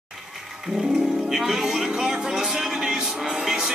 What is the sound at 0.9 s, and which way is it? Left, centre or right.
Speech, centre.